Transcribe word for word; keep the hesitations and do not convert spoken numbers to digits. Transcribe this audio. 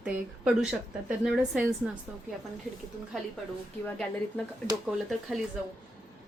ते पडू शकतात. त्यांना एवढा सेन्स नसतो की आपण खिडकीतून खाली पडू किंवा गॅलरीतनं डोकवलं तर खाली जाऊ.